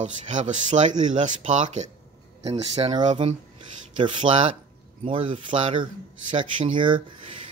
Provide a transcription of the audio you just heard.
Have a slightly less pocket in the center of them. They're flat, more of the flatter section here.